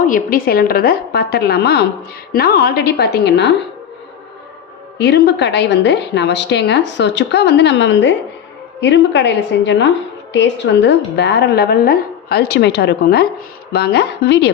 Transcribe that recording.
எப்படி செய்யலன்றதை பார்த்துடலாமா? நான் ஆல்ரெடி பார்த்தீங்கன்னா இரும்பு கடாய் வந்து நான் வச்சிட்டேங்க. ஸோ சுக்கா வந்து நம்ம வந்து இரும்பு கடாயில் செஞ்சோன்னா டேஸ்ட் வந்து வேறு லெவலில் அல்டிமேட்டாக இருக்குங்க. வாங்க வீடியோ.